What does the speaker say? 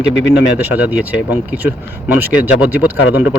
বিভিন্ন মেয়াদে সাজা দিয়েছে এবং কিছু মানুষকে যাবজ্জীবন কারাদণ্ড।